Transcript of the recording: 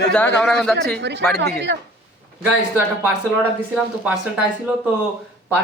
যাই হোক, আমরা এখন যাচ্ছি বাড়ির দিকে। গাইস, তো একটা পার্সেল অর্ডার দিছিলাম, তো পার্সেলটা আইছিল, তো।